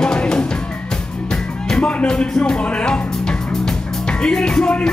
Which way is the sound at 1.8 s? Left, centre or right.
Left.